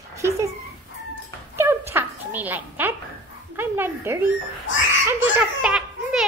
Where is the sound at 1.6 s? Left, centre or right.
Centre.